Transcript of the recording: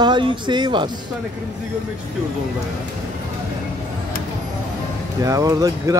Daha yükseği var. 3 tane kırmızıyı görmek istiyoruz orada ya. Ya orada.